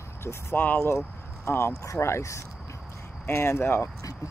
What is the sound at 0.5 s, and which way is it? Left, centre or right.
Speech, left.